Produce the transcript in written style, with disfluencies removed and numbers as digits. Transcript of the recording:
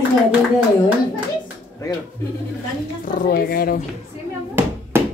Para ti el día de hoy. Ruegero. Sí, mi amor.